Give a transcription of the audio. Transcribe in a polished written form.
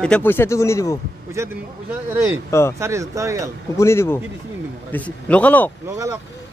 এতিয়া পইচাটো কোনে দিব? পইচা দিম, পইচা এৰে। 4000 টকা গ'ল। কোনে দিব? কি দিছি কিন্তু মোক? দিছি। লগালগ। লগালগ।